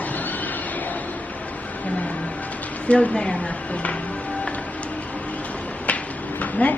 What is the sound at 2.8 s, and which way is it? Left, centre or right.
Speech, left.